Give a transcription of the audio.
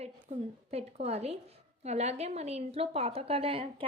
పెట్టుకోవాలి. అలాగే మన ఇంట్లో పాత.